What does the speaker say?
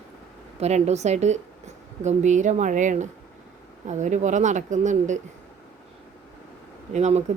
ഇപ്പോൾ 2 ദിവസമായിട്ട് ഗംഭീര മഴയാണ്. അതൊരു പുറം നടക്കുന്നുണ്ട്. ഇനി നമുക്ക്.